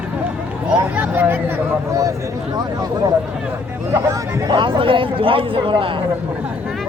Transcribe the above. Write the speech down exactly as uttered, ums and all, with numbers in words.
মাছ ধরে ঘুমাই দিছে বলটা।